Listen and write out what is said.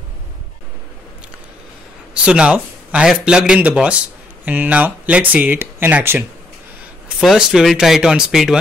So now I have plugged in the Boss, and now let's see it in action. First we will try it on speed 1.